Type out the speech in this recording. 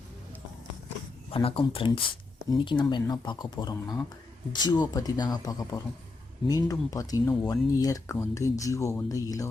வணக்கம் ஃப்ரெண்ட்ஸ், இன்றைக்கி நம்ம என்ன பார்க்க போகிறோம்னா ஜியோ பற்றி தாங்க பார்க்க போகிறோம். மீண்டும் பார்த்தீங்கன்னா 1 இயர்க்கு வந்து ஜியோ வந்து.